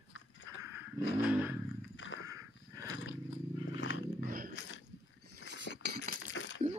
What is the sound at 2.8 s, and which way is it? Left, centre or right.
Wild animals, left.